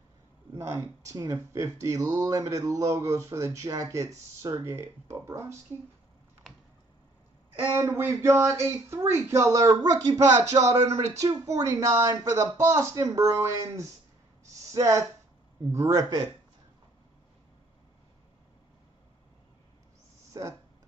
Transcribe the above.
19 of 50 limited logos for the Jackets, Sergei Bobrovsky. And we've got a three-color rookie patch auto number to 249 for the Boston Bruins, Seth Griffith. Seth